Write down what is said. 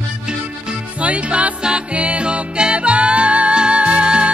Soy pasajero que va.